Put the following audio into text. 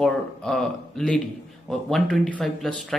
For a lady, 125 plus.